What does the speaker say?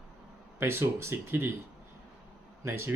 ไปสู่สิ่งที่ดี ในชีวิต